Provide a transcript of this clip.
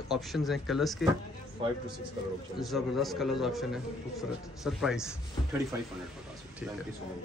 Options हैं colours के, 5 to 6 colour option. ज़बरदस्त कलर्स ऑप्शन है, खूबसूरत। सर प्राइस 3500 ठीक है।